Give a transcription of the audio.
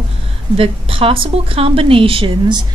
the possible combinations